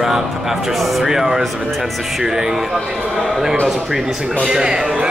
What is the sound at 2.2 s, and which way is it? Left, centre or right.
Speech, centre.